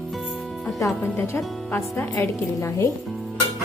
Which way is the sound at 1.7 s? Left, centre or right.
Left.